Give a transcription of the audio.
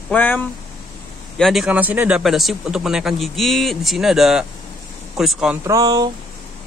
Clamp. Yang di kanan sini ada pedal shift untuk menaikkan gigi. Di sini ada cruise control.